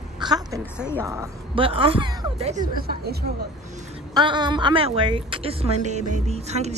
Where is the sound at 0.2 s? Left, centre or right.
Centre.